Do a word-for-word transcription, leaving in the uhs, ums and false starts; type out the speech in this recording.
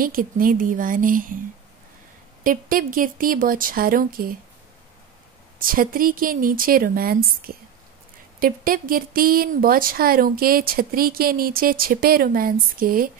कितने दीवाने हैं। टिप टिप गिरती बौछारों के, छतरी के नीचे रोमांस के। टिप टिप गिरती इन बौछारों के, छतरी के नीचे छिपे रोमांस के।